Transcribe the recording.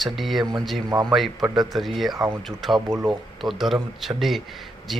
છડીએ મંજી મામઈ પડત રીએ આઉં જૂઠા બોલો તો ધર્મ છડી.